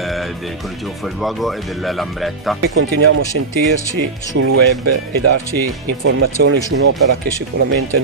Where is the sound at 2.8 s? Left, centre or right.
Right.